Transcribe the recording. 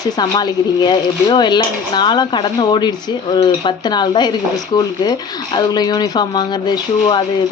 சமாளிக்கிறீங்க? எப்படியோ எல்லா நாளும் கடந்து ஓடிடுச்சு. ஒரு 10 நாள் தான் இருக்குது ஸ்கூலுக்கு. அதுக்குள்ளே யூனிஃபார்ம் வாங்குறது, ஷூ, அது.